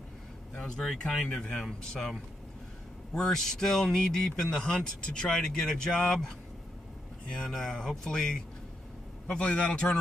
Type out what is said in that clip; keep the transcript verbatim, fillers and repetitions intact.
That was very kind of him. So we're still knee deep in the hunt to try to get a job, and uh, hopefully, hopefully that'll turn